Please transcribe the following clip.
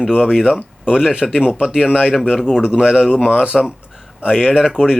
രൂപ വീതം 1,38,000 പേർക്ക് കൊടുക്കുന്നു. അതായത് ഒരു മാസം 7.5 കോടി.